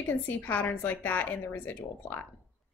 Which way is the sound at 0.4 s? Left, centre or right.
Left.